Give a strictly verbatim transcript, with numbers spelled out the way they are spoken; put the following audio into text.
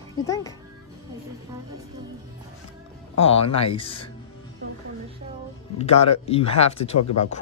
You think? I just got this one. Oh, nice. From Michelle. You gotta, you have to talk about